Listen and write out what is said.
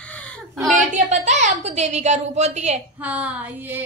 बेटियां पता है आपको देवी का रूप होती है। हाँ ये।